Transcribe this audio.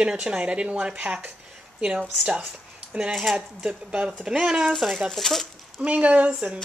Dinner tonight. I didn't want to pack, you know, stuff. And then I had the bananas, and I got the mangoes, and